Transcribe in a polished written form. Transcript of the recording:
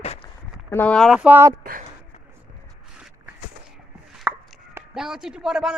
নাম আরাফাত। দেখা হচ্ছে একটু পরে।